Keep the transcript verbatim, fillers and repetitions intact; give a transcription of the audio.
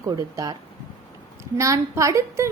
கொடுத்தார். நான் படுத்து.